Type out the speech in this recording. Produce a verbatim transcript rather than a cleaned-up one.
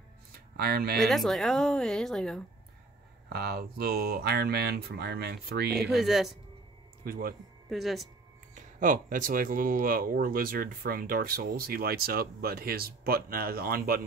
Iron Man. Wait, that's Lego. Oh, it is Lego. Uh, little Iron Man from Iron Man three. Wait, who's this? Who's what? Who's this? Oh, that's like a little uh, ore lizard from Dark Souls. He lights up, but his button, uh, the on button.